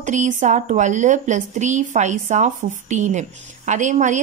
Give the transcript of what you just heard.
3 are 12 plus 3 5 are 15. அதே மாதிரியே.